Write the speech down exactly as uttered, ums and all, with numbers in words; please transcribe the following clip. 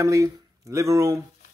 Family, living room.